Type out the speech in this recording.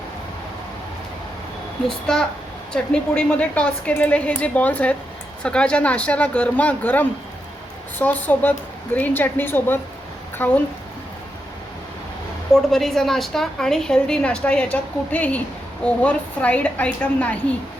नुसता चटणीपुडीमध्ये टॉस केलेले हे जे बॉल्स आहेत, सकाळच्या नाश्त्याला गरमागरम सॉससोबत, ग्रीन चटणीसोबत खाऊन पोटभरीचा नाश्ता आणि हेल्दी नाश्ता. याच्यात कुठेही over fried item नाही.